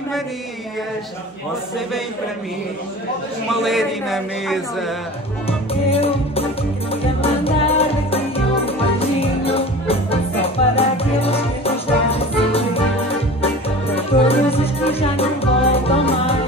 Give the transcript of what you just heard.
Manias, você vem para mim, uma lady na mesa. Eu queria mandar aqui um beijinho só para aqueles que nos estão assistindo, para todos os que já não voltam mais.